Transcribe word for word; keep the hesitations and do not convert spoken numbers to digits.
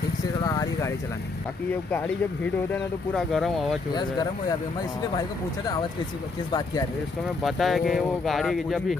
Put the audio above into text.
ठीक से थोड़ा आ रही गाड़ी चलाने। बाकी ये गाड़ी जब हीट होता है ना तो पूरा गर्म हवा छोड़ता है। यस, गर्म हो जाती है। मैं इसलिए भाई को पूछा था आवाज़ कैसी किस बात की आ रही है। इसको मैं बताया कि वो गाड़ी जब भी।